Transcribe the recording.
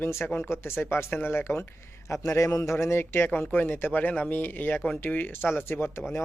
Savings account করতে চাই, personal account, আপনারা এমন ধরনের একটি অ্যাকাউন্ট করে নিতে পারেন। আমি এই অ্যাকাউন্টটি চালাচ্ছি বর্তমানে।